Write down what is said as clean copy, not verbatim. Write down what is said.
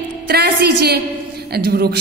ત્રાસી છે. વૃક્ષ.